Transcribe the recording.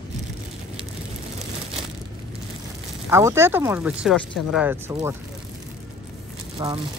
А вот это, может быть, Сереж, тебе нравится? Вот. Там.